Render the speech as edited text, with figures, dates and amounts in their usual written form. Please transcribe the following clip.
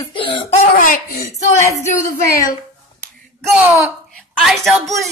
Alright, so let's do the fail. Go! I shall push.